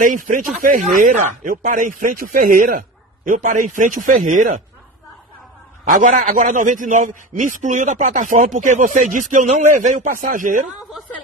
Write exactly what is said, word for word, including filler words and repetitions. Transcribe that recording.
Em frente ao Ferreira. Eu parei em frente ao Ferreira. Eu parei em frente ao Ferreira. Agora, agora noventa e nove me excluiu da plataforma porque você disse que eu não levei o passageiro. Não, você